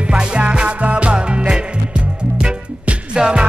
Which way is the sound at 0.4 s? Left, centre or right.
Right.